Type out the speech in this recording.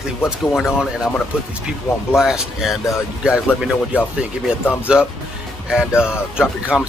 What's going on, and I'm gonna put these people on blast, and you guys let me know what y'all think. Give me a thumbs up and drop your comments.